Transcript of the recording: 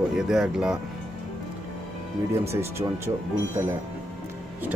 ಎದೆ ಅಗಲ, medium size ಚೊಂಚು, ಗುಂತಲೆ.